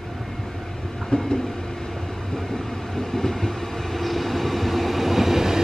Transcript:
(no speech)